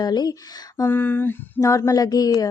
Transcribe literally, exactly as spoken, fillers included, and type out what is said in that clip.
ಅಲ್ಲಿ ನಾರ್ಮಲಾಗಿ.